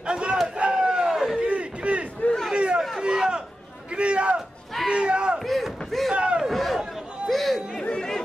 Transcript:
En eruit! Hey! Knie, knie, knieën, knieën, knieën, knieën! 4, 4, 4.